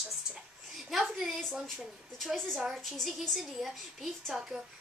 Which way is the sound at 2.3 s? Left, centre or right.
Centre.